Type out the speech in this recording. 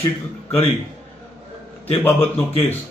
કરી તે બાબતનો કેસ.